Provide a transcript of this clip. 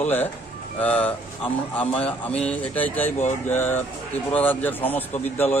ফলে আমি এটাই চাইব যে ত্রিপুরা রাজ্যের সমস্ত বিদ্যালয়।